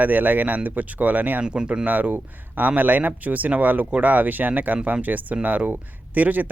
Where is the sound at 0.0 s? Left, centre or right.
Right.